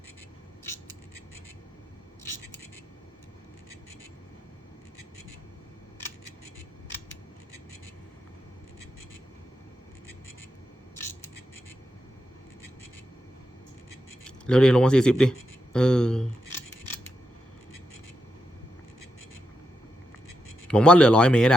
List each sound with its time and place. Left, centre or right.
14.3 s speech: centre
20.7 s speech: centre